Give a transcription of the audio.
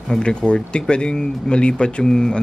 Mag-record. I think pwedeng malipat yung